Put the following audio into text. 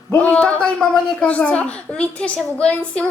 Bo mi tata i mama nie kazali. Co? Mi też, ja w ogóle nic nie